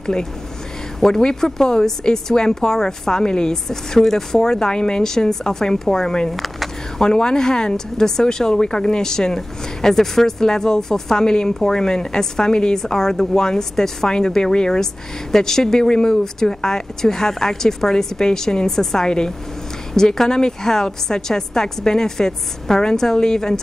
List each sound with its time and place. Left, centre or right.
0.0 s speech: centre
6.3 s a sound: centre
7.0 s speech: centre